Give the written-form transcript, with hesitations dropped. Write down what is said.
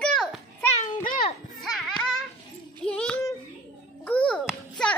3, 9, 4, 2, 9.